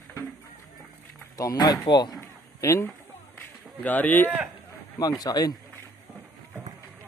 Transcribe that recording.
Tawmngai pawl in gari mangcha in.